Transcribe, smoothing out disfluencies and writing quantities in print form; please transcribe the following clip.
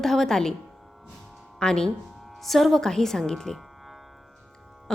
धावत आले आणि सर्व काही सांगितले.